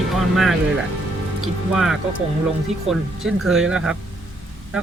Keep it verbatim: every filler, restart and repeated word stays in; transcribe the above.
อ้อนมากเลยแหละ คิดว่าก็คงลงที่คนเช่นเคยแล้วครับ ถ้า